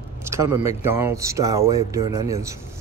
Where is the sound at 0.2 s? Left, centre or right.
Centre.